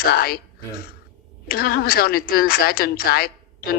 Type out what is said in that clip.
สาย เออ มื้อเช้านี่ตื่นสายจนสาย จน